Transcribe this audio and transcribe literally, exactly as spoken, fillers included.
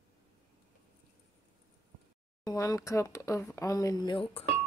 One cup of almond milk.